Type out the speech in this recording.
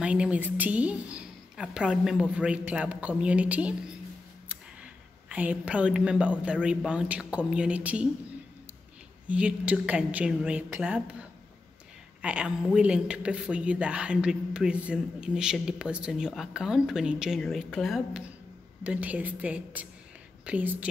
My name is T, a proud member of REIClub community. I am a proud member of the Roybounty community. You too can join REIClub. I am willing to pay for you the 100 Prism initial deposit on your account when you join REIClub. Don't hesitate. Please join.